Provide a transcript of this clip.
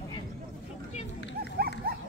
(no speech)